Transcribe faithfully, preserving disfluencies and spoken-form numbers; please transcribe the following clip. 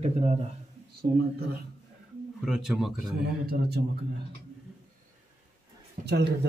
टकरा रहा सोना तरह पूरा चमक रहा है, सोना की तरह चमक रहा है। चल रहा।